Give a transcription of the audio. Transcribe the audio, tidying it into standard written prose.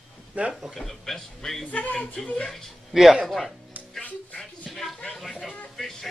No? Okay. The best way we can do that. Yeah. Yeah, what? Got that snakehead like a fish.